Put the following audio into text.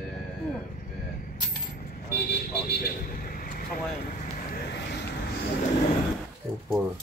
2, 4.